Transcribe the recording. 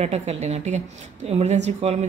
Data कर लेना, ठीक है। तो इमरजेंसी कॉल में।